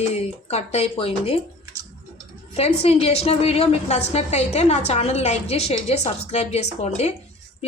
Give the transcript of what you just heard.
Cut అయిపోయింది. Friends, నేను చేసిన వీడియో మీకు నచ్చినట్టయితే నా ఛానల్ లైక్ చేసి, షేర్ చేసి, సబ్స్క్రైబ్ చేసుకోండి.